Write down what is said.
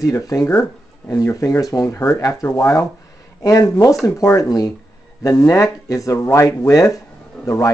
To finger, and your fingers won't hurt after a while. And most importantly, the neck is the right width, the right